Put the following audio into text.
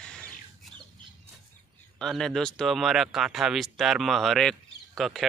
અને દોસ્તો, અમારા કાંઠા વિસ્તારમાં હરેક.